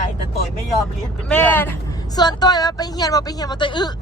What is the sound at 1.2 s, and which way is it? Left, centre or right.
Speech, centre.